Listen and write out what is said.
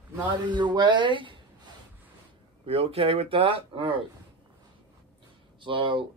Not in your way. We okay with that? All right. So